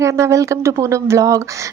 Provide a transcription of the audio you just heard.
सगळ्यांना welcome to Poonam vlog.